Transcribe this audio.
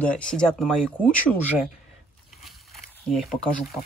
Сидят на моей куче уже. Я их покажу.